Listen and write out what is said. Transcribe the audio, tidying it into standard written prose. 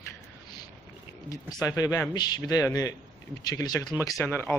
Gitmiş sayfayı beğenmiş. Bir de yani çekilişe katılmak isteyenler.